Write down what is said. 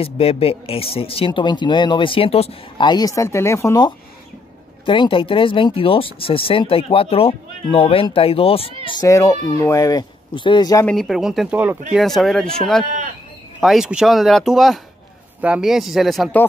BBS 129,900. Ahí está el teléfono 33 22 64 92 09. Ustedes llamen y pregunten todo lo que quieran saber adicional. Ahí escucharon el de la tuba. También, si se les antoja.